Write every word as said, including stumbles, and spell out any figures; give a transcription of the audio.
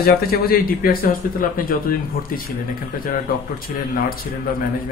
জানতে চাইবো যে এই ডিপিআরসি হসপিটালে আপনি যতদিন ভর্তি ছিলেন, এখানকার যারা ডক্টর ছিলেন, নার্স ছিলেন বা ম্যানেজমেন্ট।